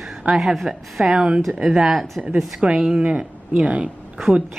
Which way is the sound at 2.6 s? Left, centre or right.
Right.